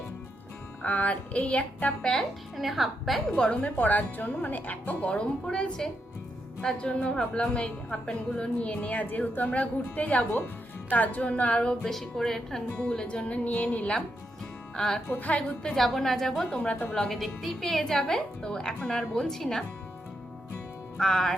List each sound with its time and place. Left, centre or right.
0.8 s a woman's voice: left
2.6 s a woman's voice: centre
3.3 s a woman's voice: centre
10.3 s a woman's voice: left; by 15.0 s centre
15.2 s a woman's voice: left
15.7 s a woman's voice: centre
16.5 s a woman's voice: left
16.9 s a woman's voice: centre
21.0 s a woman's voice: centre